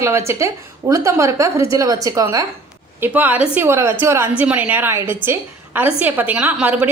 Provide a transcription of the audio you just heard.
வச்சுட்டு உளுத்தம்பருப்பை ஃப்ரிட்ஜில் வச்சுக்கோங்க. இப்போ அரிசி ஊற வச்சு ஒரு 5 மணி நேரம் ஆயிடுச்சு. அரிசியை பார்த்திங்கன்னா மறுபடியும்.